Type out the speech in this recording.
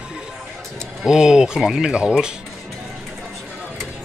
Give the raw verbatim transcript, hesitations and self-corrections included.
Oh, come on, give me the horde.